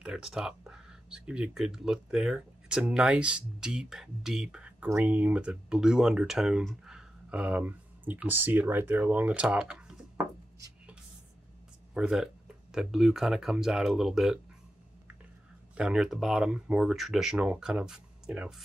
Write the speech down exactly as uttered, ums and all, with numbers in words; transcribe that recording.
There at the top. So give you a good look there. It's a nice, deep, deep green with a blue undertone. Um, you can see it right there along the top where that, that blue kind of comes out a little bit. Down here at the bottom, more of a traditional kind of, you know,